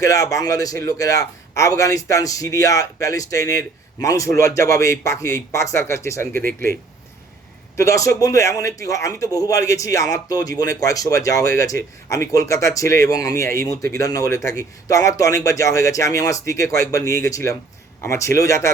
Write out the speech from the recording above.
লোকেরা, বাংলাদেশের লোকেরা, আফগানিস্তান, সিরিয়া, প্যালেস্টাইনের মানুষও লজ্জা পাবে এই পার্ক সার্কাস স্টেশনকে দেখলে। তো দর্শক বন্ধু, এমন একটি আমি তো বহুবার গেছি, আমার তো জীবনে কয়েকশো বার যাওয়া হয়ে গেছে। আমি কলকাতার ছেলে এবং আমি এই মুহূর্তে বিধাননগরে থাকি, তো আমার তো অনেকবার যাওয়া হয়ে গেছে। আমি আমার স্ত্রীকে কয়েকবার নিয়ে গেছিলাম, আমার ছেলেও যাতায়াত।